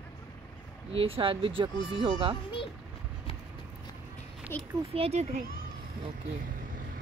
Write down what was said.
ये शायद with jacuzzi होगा। एक खुफिया जगह है। ओके।